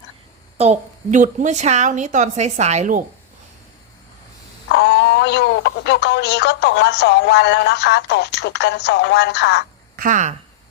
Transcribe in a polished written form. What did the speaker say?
ตกหยุดเมื่อเช้านี้ตอนสายๆลูก อ๋อ อยู่เกาหลีก็ตกมา2 วันแล้วนะคะ ตกติดกัน2 วันค่ะ ค่ะ